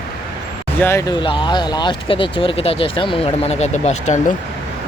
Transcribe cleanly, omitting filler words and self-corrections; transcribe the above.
ఇటు లాస్ట్కి అయితే చివరికి అయితే వచ్చేసినాం. ముంగట మనకైతే బస్ స్టాండ్.